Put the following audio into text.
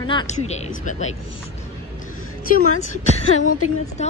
Not 2 days, but like 2 months. I won't think that's dumb.